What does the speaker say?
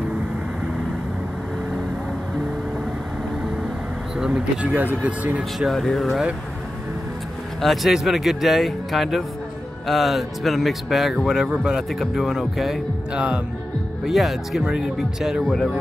So let me get you guys a good scenic shot here, right? Today's been a good day, kind of. It's been a mixed bag or whatever, but I think I'm doing okay. But yeah, it's getting ready to be Tet or whatever.